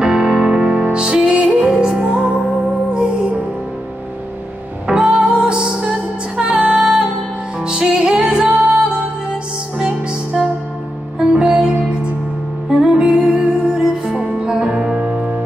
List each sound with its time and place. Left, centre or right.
0.0 s music: centre
4.9 s music: centre
6.7 s music: centre